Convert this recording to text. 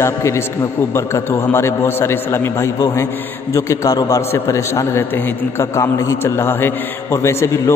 आपके रिज़्क़ में खूब बरकत हो। हमारे बहुत सारे इस्लामी भाई वो हैं जो कि कारोबार से परेशान रहते हैं, जिनका काम नहीं चल रहा है और वैसे भी लोग।